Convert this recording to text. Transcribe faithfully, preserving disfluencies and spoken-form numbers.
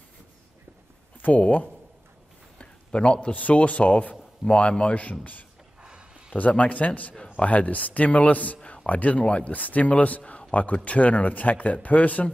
for, but not the source of, my emotions. Does that make sense? I had this stimulus, I didn't like the stimulus, I could turn and attack that person.